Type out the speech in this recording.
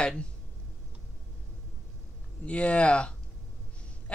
Yeah.